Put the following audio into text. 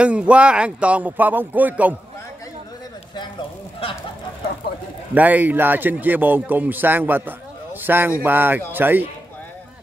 Nhưng quá an toàn một pha bóng cuối cùng. Đây là xin chia buồn cùng Sang và Sĩ.